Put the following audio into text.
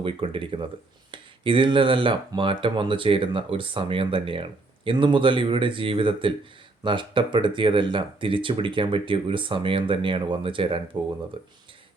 പോയിക്കൊണ്ടിരിക്കുന്നത്. ഇതിൽ നിന്നെല്ലാം മാറ്റം വന്നു ചേരുന്ന ഒരു സമയം തന്നെയാണ്. ഇന്നു മുതൽ ഇവരുടെ ജീവിതത്തിൽ നഷ്ടപ്പെടുത്തിയതെല്ലാം തിരിച്ചു പിടിക്കാൻ പറ്റിയ ഒരു സമയം തന്നെയാണ് വന്നു ചേരാൻ പോകുന്നത്.